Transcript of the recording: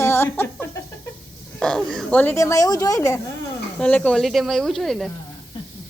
હોલિડેમાં એવું જ હોય ને, એટલે કે હોલિડેમાં એવું જ હોય ને.